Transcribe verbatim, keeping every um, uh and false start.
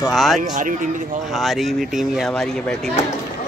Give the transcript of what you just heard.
तो आज हारी हुई टीम भी दिखाओ। हारी हुई टीम ये हमारी ये बैठी हुई।